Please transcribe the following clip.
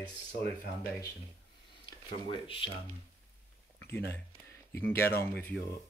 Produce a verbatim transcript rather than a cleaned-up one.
Solid foundation from which, um, you know, you can get on with your